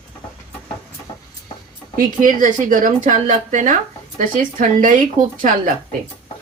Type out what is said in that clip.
ही खीर जशी गरम छान लागते ना, तशीच थंडही खूप छान लागते.